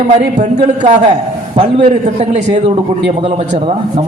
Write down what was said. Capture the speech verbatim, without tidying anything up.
மாதிரி பெண்களுக்காக பல்வேறு திட்டங்களை செய்து கொடுக்கக்கூடிய முதலமைச்சர் தான் நம்ம.